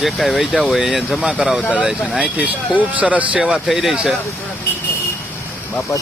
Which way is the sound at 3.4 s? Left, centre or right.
Centre.